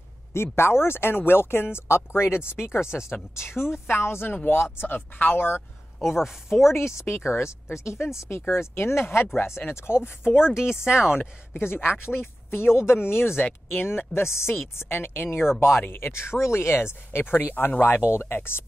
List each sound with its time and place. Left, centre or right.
0.3 s speech: left
2.8 s speech: centre
3.1 s speech: left
4.7 s speech: left
5.9 s speech: centre
6.7 s speech: left
9.4 s speech: left
10.2 s speech: centre
10.6 s speech: left
10.9 s speech: centre
11.5 s speech: left
14.8 s speech: left
15.9 s speech: left
18.1 s speech: left